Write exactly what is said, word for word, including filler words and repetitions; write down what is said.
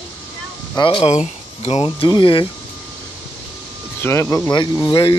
Uh-oh, going through here. Joint look like ready.